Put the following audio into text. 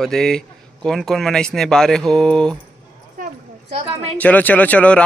दे, कौन कौन मन अइसने बारे हो? चलो, चलो, चलो।